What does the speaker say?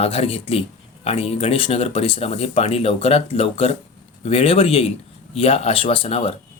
माघार घेतली आणि गणेशनगर परिसरामध्ये पाणी लवकरात लवकर वेळेवर येईल या आश्वासनावर.